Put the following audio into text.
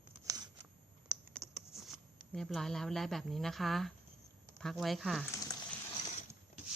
เรียบร้อยแล้วได้แบบนี้นะคะ พักไว้ค่ะ